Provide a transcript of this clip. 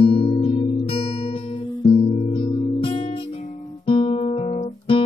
(no speech)